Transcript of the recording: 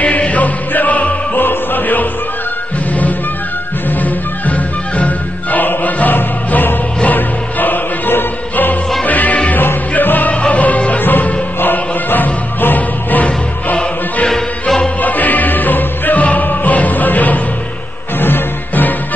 Llevamos a Dios. Avanzando voy para un mundo sombrío, llevamos al sol. Avanzando voy para un cielo vacío, llevamos a Dios.